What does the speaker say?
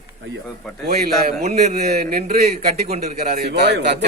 கோயில முன்னின்று நின்று கட்டி கொண்டிருக்கிறார்.